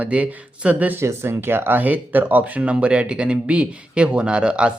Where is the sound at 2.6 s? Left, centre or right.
Right.